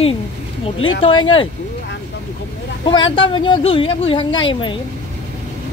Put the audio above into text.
1 lít thôi anh ơi. Cứ an tâm không lấy đắt. Không phải an tâm nhưng mà gửi em gửi hàng ngày mà.